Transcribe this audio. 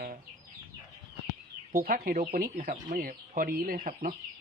ปลูกผักไฮโดรโปนิกนะครับ มันพอดีเลยครับเนาะ